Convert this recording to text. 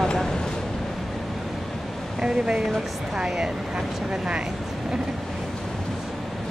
Everybody looks tired after the night.